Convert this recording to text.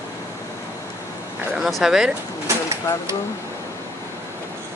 Ahí vamos a ver. El pardo.